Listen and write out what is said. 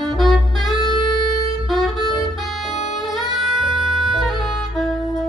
(no speech)